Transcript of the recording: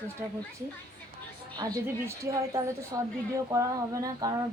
চেষ্টা করছি। আর যদি বৃষ্টি হয় তাহলে তো শর্ট ভিডিও করা হবে না, কারণ।